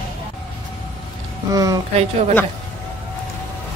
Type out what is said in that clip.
ଖାଇଛୁ ବେଟା।